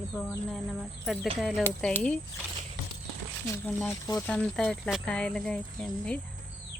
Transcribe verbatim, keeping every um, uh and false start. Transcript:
బాగున్నాయి అన్నమాట, పెద్ద కాయలు అవుతాయి. ఇదిగోండి, ఆ పూతంతా ఇట్లా కాయలుగా అయిపోయింది.